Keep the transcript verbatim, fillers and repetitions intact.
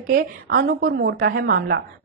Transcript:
के अनूपपुर मोड़ का है मामला।